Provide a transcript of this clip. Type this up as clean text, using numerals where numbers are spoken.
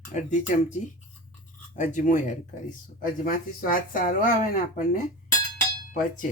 અડધી ચમચી અજમો એડ કરીશું. અજમાથી સ્વાદ સારો આવે ને આપણને પચે.